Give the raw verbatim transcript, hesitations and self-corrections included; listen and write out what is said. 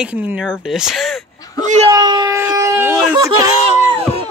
Making me nervous. Yeah! Let's go!